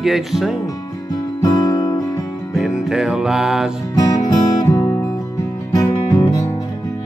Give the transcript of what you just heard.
Gates soon. Men tell lies.